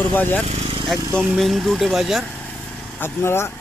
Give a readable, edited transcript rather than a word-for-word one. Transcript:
বাজার, একদম মেন রুটে বাজার। আপনারা।